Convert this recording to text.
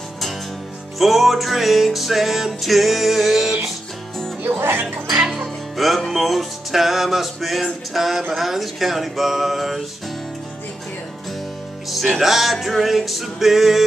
For drinks and tips. You want to come out? But most of the time I spend the time behind these county bars. He said I drink some beer.